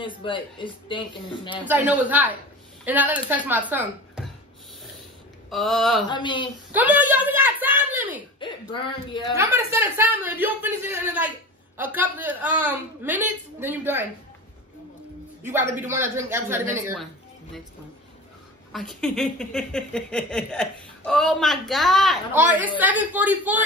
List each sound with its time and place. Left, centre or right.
0.0 s a man's voice: centre
1.7 s speech: centre
5.5 s speech: centre
6.0 s a man's voice: centre
6.7 s a sound: centre
8.4 s speech: centre
9.4 s speech: centre
15.4 s speech: centre
18.7 s speech: centre